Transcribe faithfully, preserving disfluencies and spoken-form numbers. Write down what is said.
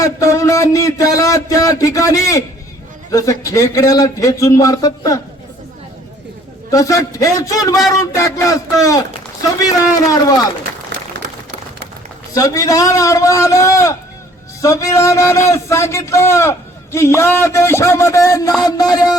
तरुणांनी त्याला त्या ठिकाणी जसं खेकड्याला ठेचून मारतात ना, तसं ठेचून मारून टाकलं असतं. संविधान आडवं आलं, संविधान आडवं आलं. संविधानानं सांगितलं की या देशामध्ये नांदणाऱ्या.